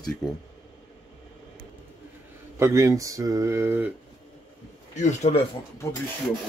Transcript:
Sticku. Tak więc już telefon podwiesiłem.